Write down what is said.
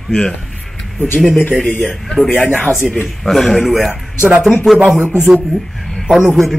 Oji na-eme ka eri ye dodo ya anya hazi ebe n'omume nuwe ya, so that m pụọ ebe ahụ ekwuzi okwu ọnụ hụ ebe.